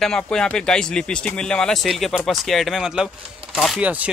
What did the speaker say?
Item आपको यहाँ पे गाइस लिपस्टिक मिलने वाला है, सेल के पर्पस की आइटम है, मतलब काफ़ी अच्छे।